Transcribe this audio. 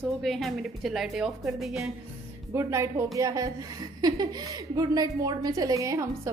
सो गए हैं, मेरे पीछे लाइटें ऑफ कर दी हैं, गुड नाइट हो गया है। Good night mode में चले गए हम सब।